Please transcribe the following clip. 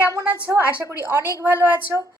কেমন আছো? আশা করি অনেক ভালো আছো।